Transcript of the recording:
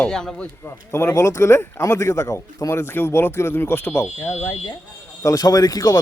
তোমার বলদ কইলে আমার দিকে তাকাও, তোমার কেউ বলদ কইলে তুমি কষ্ট পাও? তাহলে সবাই কি কবা?